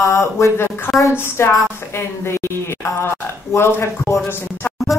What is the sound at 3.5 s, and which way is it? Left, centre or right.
Speech, left.